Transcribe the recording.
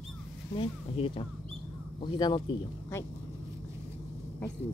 ね、ひぐちゃん。お膝乗っていいよ。はい。はい。